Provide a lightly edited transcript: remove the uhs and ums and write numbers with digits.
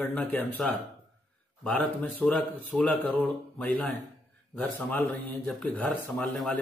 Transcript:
गणना के अनुसार भारत में 16 करोड़ महिलाएं घर संभाल रही हैं, जबकि घर संभालने वाले।